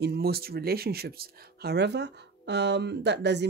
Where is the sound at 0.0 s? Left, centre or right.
Right.